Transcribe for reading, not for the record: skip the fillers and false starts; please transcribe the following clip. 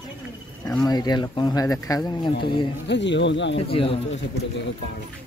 ଆମ ଏରିଆ ଲୋକଙ୍କ ଭଳିଆ ଦେଖାଯାଉଛନ୍ତି, କିନ୍ତୁ ଇଏ ସେ ଯିଏ ହୁଅନ୍ତୁ, ଆମର ସେପଟେ ପାହାଡ଼।